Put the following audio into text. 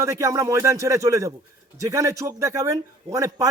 দেখে আমরা ময়দান ছেড়ে চলে যাব। যেখানে চোখ দেখাবেন ওখানে।